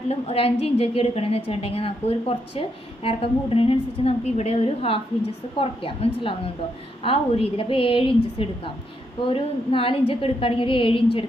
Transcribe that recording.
ഒരു 5 ഇഞ്ചൊക്കെ എടുക്കണമെന്ന് വെച്ചിട്ടുണ്ടെങ്കിൽ നമുക്ക് ഒരു കുറച്ച് ഇറക്കം കൂട്ടുന്നതിനനുസരിച്ച് നമുക്ക് ഇവിടെ ഒരു ഹാഫ് ഇഞ്ചസ് കുറയ്ക്കാം. മനസ്സിലാവുന്നുണ്ടോ? ആ ഒരു രീതിയിൽ. അപ്പോൾ 7 ഇഞ്ചസ് എടുക്കാം. അപ്പോൾ ഒരു 4 ഇഞ്ചൊക്കെ എടുക്കുകയാണെങ്കിൽ ഒരു 7 ഇഞ്ച്.